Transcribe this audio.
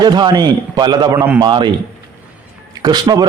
രാജധാനി പലതവണ മാറി. കൃഷ്ണപുരം.